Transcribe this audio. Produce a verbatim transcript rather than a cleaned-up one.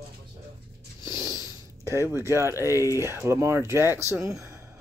Okay, we got a Lamar Jackson.